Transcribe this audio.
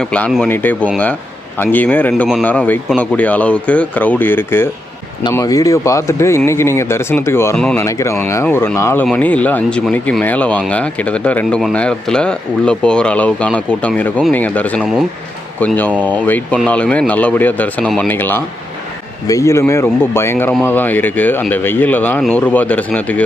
Plan பண்ணிகிட்டே போங்க. அங்கேயுமே 2 மணி நேரம் வெயிட் பண்ணக்கூடிய அளவுக்கு க்ரௌடு இருக்குது. நம்ம வீடியோ பார்த்துட்டு இன்றைக்கி நீங்கள் தரிசனத்துக்கு வரணும்னு நினைக்கிறவங்க ஒரு 4 மணி இல்லை 5 மணிக்கு மேலே வாங்க. கிட்டத்தட்ட 2 மணி நேரத்தில் உள்ளே போகிற அளவுக்கான கூட்டம் இருக்கும். நீங்கள் தரிசனமும் கொஞ்சம் வெயிட் பண்ணாலுமே நல்லபடியாக தரிசனம் பண்ணிக்கலாம். வெயிலுமே ரொம்ப பயங்கரமாக தான் இருக்குது. அந்த வெயிலில் தான் 100 ரூபாய் தரிசனத்துக்கு.